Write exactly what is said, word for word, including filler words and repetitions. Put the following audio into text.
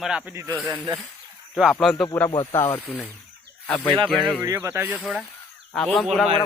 Number આપી દીધો છે અંદર. જો આપણને તો પૂરા બોલતા આવડતું નહીં. આ ભાઈ પેલા ભાઈનો વિડીયો બતાવજો થોડા. આપણને પૂરા.